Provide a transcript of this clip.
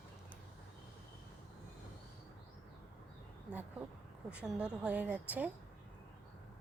দেখো খুব সুন্দর হয়ে গেছে।